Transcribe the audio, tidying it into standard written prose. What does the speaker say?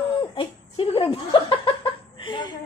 Ay, sino ka nag...